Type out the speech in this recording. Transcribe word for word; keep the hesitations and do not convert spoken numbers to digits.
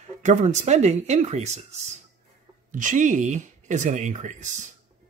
Government spending increases. G is gonna increase.